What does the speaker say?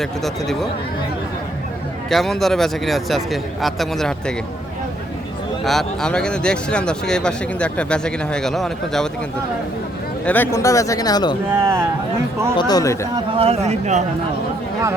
একটু তথ্য দিব কেমন দরে বেচা কিনা হচ্ছে আজকে আফতাবগঞ্জের হাট থেকে। আর আমরা কিন্তু দেখছিলাম দর্শক, এই পাশে কিন্তু একটা বেচা কিনা হয়ে গেল অনেকক্ষণ যাবতই কিন্তু। এ ভাই, কোনটা বেচা কিনা হলো? কত হলো এটা?